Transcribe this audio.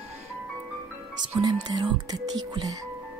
Spune-mi, te rog, tăticule,